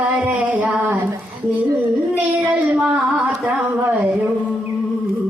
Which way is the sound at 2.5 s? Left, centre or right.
Right.